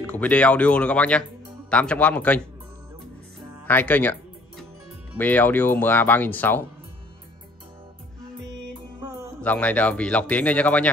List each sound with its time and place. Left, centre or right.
0.0 s speech: centre
3.6 s speech: centre
9.4 s speech: centre